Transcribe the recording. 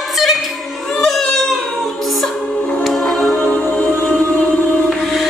Moods.